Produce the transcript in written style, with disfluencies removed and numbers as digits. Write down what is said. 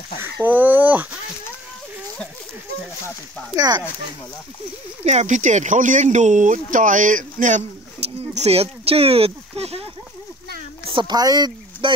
โอ้ เนี่ยพี่เจตเขาเลี้ยงดูจอยเนี่ย เสียชื่อ สะพ้ายได้